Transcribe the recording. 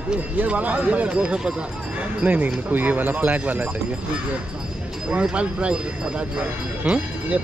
ये वाला, ये 250। नहीं नहीं, मेरे को ये वाला फ्लैग वाला चाहिए। ठीक है, नेपाल प्राइस बता दिया।